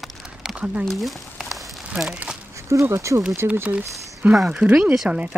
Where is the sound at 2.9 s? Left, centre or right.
Right.